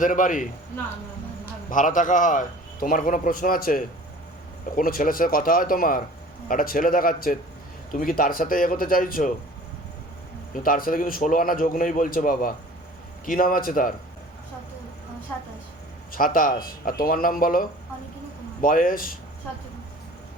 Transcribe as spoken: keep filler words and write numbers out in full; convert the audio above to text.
বাড়ি? না না না, ভালো। ভাড়া থাকা হয়। তোমার কোনো প্রশ্ন আছে? কোনো ছেলের সাথে কথা হয় তোমার? একটা ছেলে দেখাচ্ছে, তুমি কি তার সাথে এগোতে চাইছো? কিন্তু তার সাথে কিন্তু ষোলো আনা যোগ নেই বলছে বাবা। কি নাম আছে তার? সতেরো, সাতাশ। সাতাশ। আর তোমার নাম বলো। অনিকিনী কুমার। বয়স? সতেরো।